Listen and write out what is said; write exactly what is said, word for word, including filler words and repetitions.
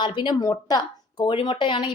പിന്നെ മുട്ട, കോഴിമുട്ടയാണെങ്കിൽ.